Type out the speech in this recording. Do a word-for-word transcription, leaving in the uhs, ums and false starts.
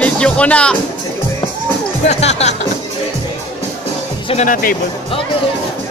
Video ko na. Gusto na ng table. Okay.